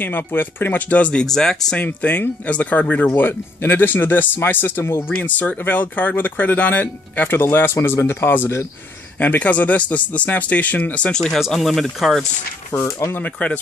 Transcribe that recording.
Came up with pretty much does the exact same thing as the card reader would. In addition to this, my system will reinsert a valid card with a credit on it after the last one has been deposited. And because of this, the SnapStation essentially has unlimited cards for unlimited credits.